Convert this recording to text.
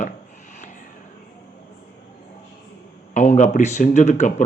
அவங்க அப்படி செஞ்சதுக்கப்புறம்.